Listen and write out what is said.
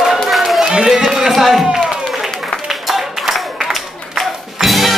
揺れてください。